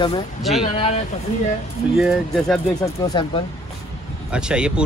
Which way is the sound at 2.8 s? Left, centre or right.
Centre.